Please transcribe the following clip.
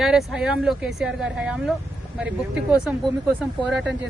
TRS హయాంలో, కేసీఆర్ గారి హయాంలో మరి భుక్తి కోసం, భూమి కోసం పోరాటం.